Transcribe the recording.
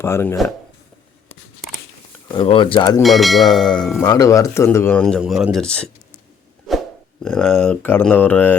பாருங்கள். அதுபோக ஜாதி மாடு பூரா மாடு வரத்து வந்து கொஞ்சம் குறைஞ்சிருச்சு. ஏன்னா கடந்த ஒரு